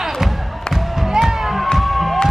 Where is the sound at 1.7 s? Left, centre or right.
Centre.